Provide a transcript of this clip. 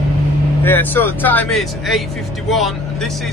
Yeah, so the time is 8:51, and this is